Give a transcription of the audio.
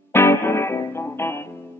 (no speech)